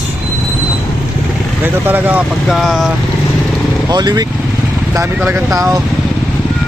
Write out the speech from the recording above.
Ganito talaga kapag Holy Week, dami talagang tao.